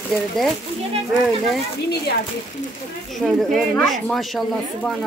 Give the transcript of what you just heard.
De böyle şöyle örmüş. Maşallah, subhanallah.